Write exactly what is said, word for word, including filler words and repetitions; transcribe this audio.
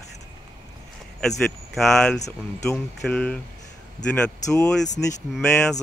Es wird kalt und dunkel, die Natur ist nicht mehr so.